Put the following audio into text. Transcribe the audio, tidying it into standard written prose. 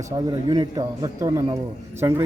ಸಾವಿರ ಯೂನಿಟ್ ರಕ್ತವನ್ನು ನಾವು ಸಂಗ್ರಹಿಸಿ.